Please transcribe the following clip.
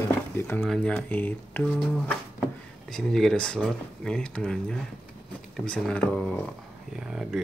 Di tengahnya itu di sini juga ada slot nih tengahnya. Kita bisa naruh ya duit.